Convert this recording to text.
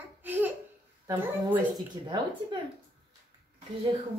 Там хвостики, да, у тебя? Скажи,